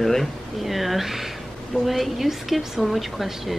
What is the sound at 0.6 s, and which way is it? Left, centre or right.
Speech, centre.